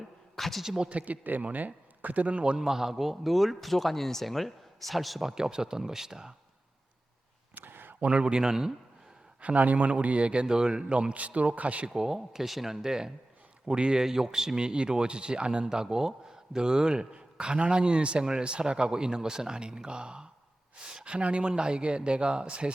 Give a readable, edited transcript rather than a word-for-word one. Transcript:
가지지 못했기 때문에 그들은 원망하고 늘 부족한 인생을 살 수밖에 없었던 것이다. 오늘 우리는 하나님은 우리에게 늘 넘치도록 하시고 계시는데 우리의 욕심이 이루어지지 않는다고 늘 가난한 인생을 살아가고 있는 것은 아닌가. 하나님은 나에게 내가